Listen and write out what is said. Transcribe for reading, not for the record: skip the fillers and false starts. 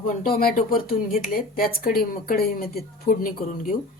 आपण टोमॅटो परतून घेतले, त्याच कढईमध्ये फोडणी करून घेऊ.